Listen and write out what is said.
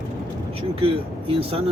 Çünkü insanın